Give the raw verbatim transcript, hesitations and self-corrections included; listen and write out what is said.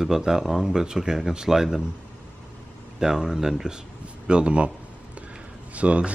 About that long, but it's okay. I can slide them down and then just build them up. So this